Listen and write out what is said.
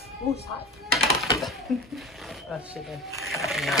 Ooh, it's hot. I should have not.